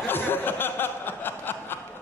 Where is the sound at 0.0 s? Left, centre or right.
Left.